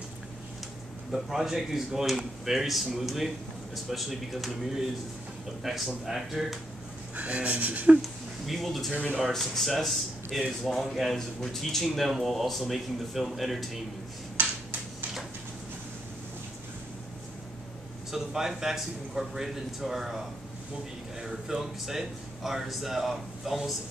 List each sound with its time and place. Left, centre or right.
1.1 s speech: centre
7.2 s speech: right
8.0 s a man's voice: centre
14.4 s a sound: right
18.1 s a man's voice: centre